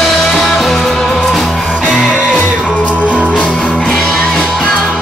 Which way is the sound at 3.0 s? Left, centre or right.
Right.